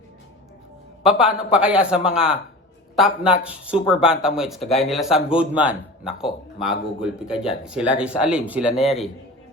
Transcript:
Paano pa kaya sa mga top-notch super bantamweights kagaya nila Sam Goodman? Nako, magugulpi ka dyan. Sila Riz Alim, sila Neri.